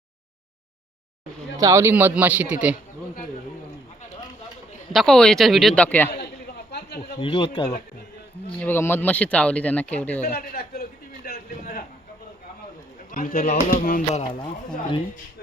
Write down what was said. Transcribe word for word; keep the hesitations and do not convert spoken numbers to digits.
चावली मधमाशी तिथे. दाखव, ह्याच्या व्हिडिओत दाखवूया. व्हिडिओ काय बघता? हे बघा, मधमाशी चावली त्यांना केवढी बघा. तुम्ही तर लावला म्हणून बरं आला.